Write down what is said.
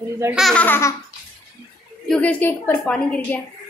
Result, क्योंकि इसके ऊपर पानी गिर गया।